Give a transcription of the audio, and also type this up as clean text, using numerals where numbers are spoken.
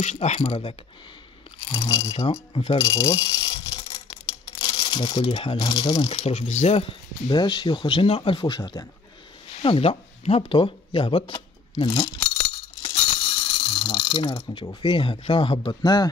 الأحمر هذاك. هكذا نفرغوه على كل حال، هكذا ما نكثروش بزاف باش يخرج لنا الفوشار تاعنا. هكذا نهبطوه، يهبط منا كيما راكم تشوفوا فيه. هكذا هبطناه.